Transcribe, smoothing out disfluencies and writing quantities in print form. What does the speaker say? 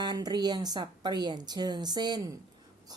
การเรียงสับเปลี่ยนเชิงเส้น